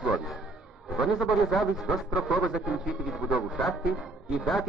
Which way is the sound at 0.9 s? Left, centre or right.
Centre.